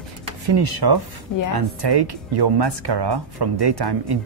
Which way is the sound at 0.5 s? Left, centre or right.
Right.